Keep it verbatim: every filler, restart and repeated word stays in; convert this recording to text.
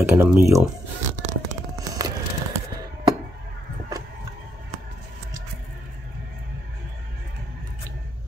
Aikana Mio.